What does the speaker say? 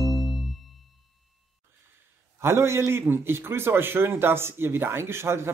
Hallo ihr Lieben, ich grüße euch, schön, dass ihr wieder eingeschaltet habt.